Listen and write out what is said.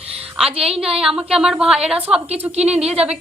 আজ এই নয় আমাকে আমার ভাইয়েরা সব কিছু কিনে দিয়ে যাবে।